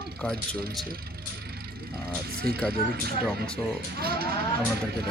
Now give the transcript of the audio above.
কাজ চলছে, আর সেই কাজেরই কিছুটা অংশ আপনাদেরকে।